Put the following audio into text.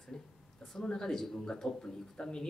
よね。その中で自分がトップに行くために。